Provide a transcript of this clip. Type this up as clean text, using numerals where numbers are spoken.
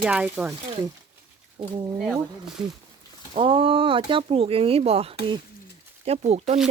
ยายก่อนนี่ โอ้โห นี่ อ๋อเจ้าปลูกอย่างนี้บ่นี่ เจ้าปลูกต้น